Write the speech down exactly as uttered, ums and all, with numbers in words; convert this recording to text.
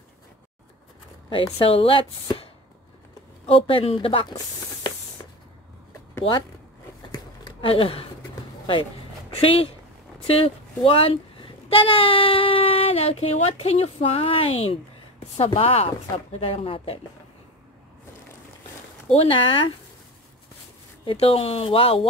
Okay, so let's open the box. What? Uh, okay. Three, two, one. Ta-da! Okay, what can you find sa box? Pakita lang natin. Una, itong, wow,